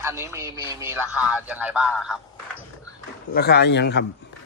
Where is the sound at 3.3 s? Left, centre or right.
Left.